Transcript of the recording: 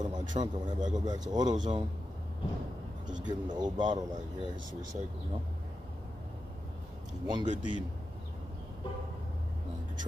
In my trunk, and whenever I go back to AutoZone, I just give them the old bottle, like, yeah, it's to recycle, you know? It's one good deed. You can